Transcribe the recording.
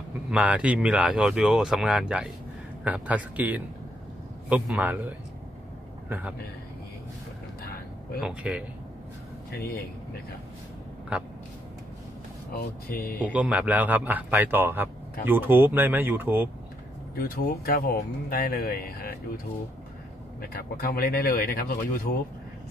มาที่ Mirage Audio สำนักงานใหญ่นะครับ touch screen ปุ๊บมาเลยนะครับ อย่างนี้กดนำทางปึ๊บ โอเค แค่นี้เองนะครับ ครับ โอเค Google Map แล้วครับ อ่ะ ไปต่อครับ ครับ YouTube ได้ไหม YouTube YouTube ครับผมได้เลยฮะ YouTube นะครับก็เข้ามาเล่นได้เลยนะครับส่วนของ YouTube.